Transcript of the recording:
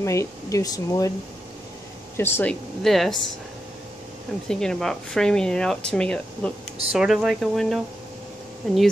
Might do some wood just like this. I'm thinking about framing it out to make it look sort of like a window and use.